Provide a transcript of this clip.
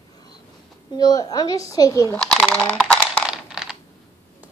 You know what? I'm just taking the 4.